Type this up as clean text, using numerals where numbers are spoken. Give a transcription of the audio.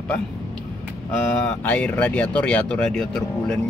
Air radiator ya, atau radiator coolant.